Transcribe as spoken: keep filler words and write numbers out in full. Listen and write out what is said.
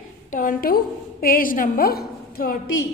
Turn to page number thirty.